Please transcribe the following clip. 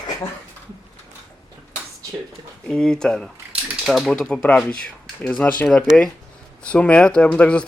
Z ciebie. I ten. Trzeba było to poprawić. Jest znacznie lepiej. W sumie to ja bym tak zostawił.